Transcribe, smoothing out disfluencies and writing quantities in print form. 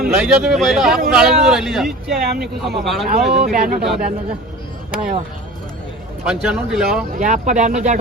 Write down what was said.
लई जा तुम्ही पहिला, आपण गाड्या राहिली या. अहो, 92 ठेवा, 92 जा. चला यावा. 95 दिला हो. या आप्पा, 92 जा.